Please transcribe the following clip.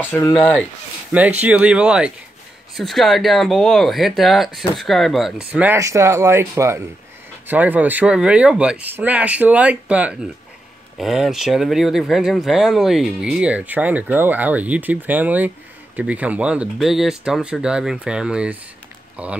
Awesome night. Make sure you leave a like. Subscribe down below. Hit that subscribe button. Smash that like button. Sorry for the short video, but smash the like button. And share the video with your friends and family. We are trying to grow our YouTube family to become one of the biggest dumpster diving families on